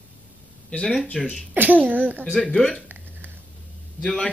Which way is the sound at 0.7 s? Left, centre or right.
Left.